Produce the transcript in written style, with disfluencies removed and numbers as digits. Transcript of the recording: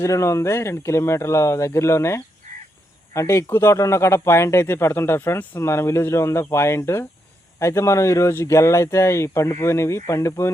విలేజ్లోనే ఉంది, 2 కిలోమీటర్ల దగ్గరలోనే. అంటే ఎక్కువ తోటలు ఉన్న కాడ పాయింట్ అయితే పెడుతుంటారు ఫ్రెండ్స్. మన విలేజ్లో ఉందా పాయింట్. అయితే మనం ఈరోజు గెల్ల అయితే ఈ పండిపోయిన.